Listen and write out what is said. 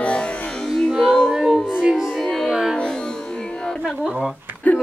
끝나고.